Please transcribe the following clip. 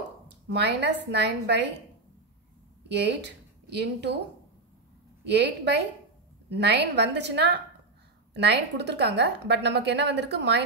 Minus 9 by 8 into 8 by 9 வந்துச்சுன்னா 9 கொடுத்துருக்காங்க. But நமக்கு என்ன வந்திருக்கு?